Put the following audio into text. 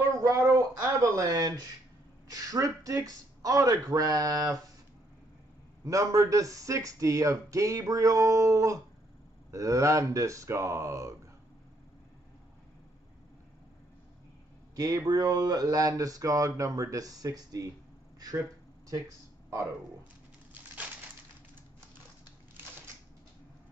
Colorado Avalanche Triptychs autograph, number to 60 of Gabriel Landeskog. Gabriel Landeskog, number to 60, Triptychs auto.